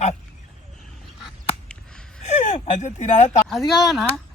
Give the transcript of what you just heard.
మంచిగా తినాలి. అది కాదన్నా.